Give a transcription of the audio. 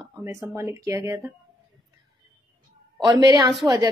हमें सम्मानित किया गया था और मेरे आंसू आ जाते।